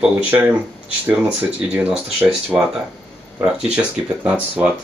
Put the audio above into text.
Получаем 14,96 ватта, практически 15 ватт.